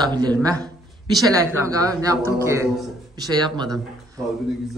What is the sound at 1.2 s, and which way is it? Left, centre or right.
A man's voice, centre.